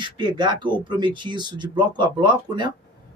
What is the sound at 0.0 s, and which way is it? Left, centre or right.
Speech, centre.